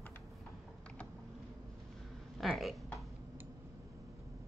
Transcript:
All right.